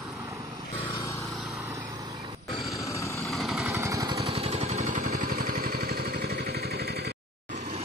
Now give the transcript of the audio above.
(no speech)